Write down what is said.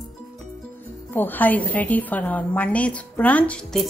Poha is ready for our Monday's brunch. This